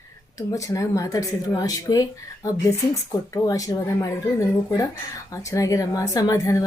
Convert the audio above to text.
ತುಂಬ ಚೆನ್ನಾಗಿ ಮಾತಾಡಿಸಿದ್ರು. ಆಶುಗೆ ಬ್ಲೆಸ್ಸಿಂಗ್ಸ್ ಕೊಟ್ಟರು, ಆಶೀರ್ವಾದ ಮಾಡಿದರು. ನನಗೂ ಕೂಡ ಚೆನ್ನಾಗಿರಮ್ಮ, ಸಮಾಧಾನವಾಗಿ.